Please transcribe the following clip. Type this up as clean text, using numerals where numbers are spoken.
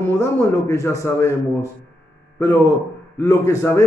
Acomodamos lo que ya sabemos, pero lo que sabemos.